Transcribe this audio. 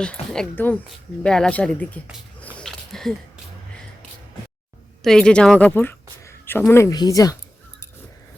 একদম বেলা চারিদিকে। তো এই যে জামা কাপড় সব মনে হয় ভিজা।